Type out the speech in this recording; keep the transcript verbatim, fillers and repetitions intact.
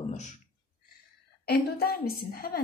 Bulunur. Endodermisin hemen